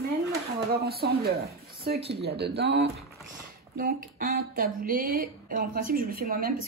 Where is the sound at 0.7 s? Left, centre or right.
Right.